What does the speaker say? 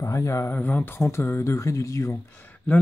Pareil à 20-30 degrés du lit du vent. Là,